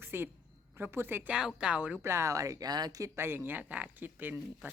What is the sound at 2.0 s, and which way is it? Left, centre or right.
Speech, right.